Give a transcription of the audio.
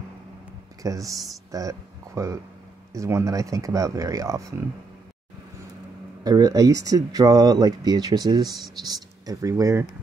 Because that quote is one that I think about very often. I used to draw, like, Beatrices just everywhere.